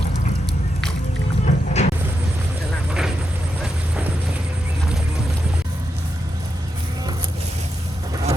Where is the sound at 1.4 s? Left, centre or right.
Left.